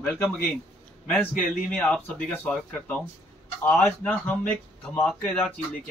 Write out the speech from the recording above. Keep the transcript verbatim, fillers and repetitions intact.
Welcome again, men's gallery में आप सभी का स्वागत करता हूं। आज ना हम एक धमाकेदार चीज लेके।